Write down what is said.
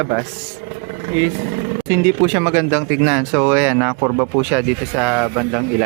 Labas is hindi po siya magandang tignan. So ayan, nakurba po siya dito sa bandang ilalim.